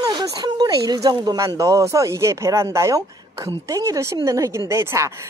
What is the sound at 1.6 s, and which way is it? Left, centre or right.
Speech, right.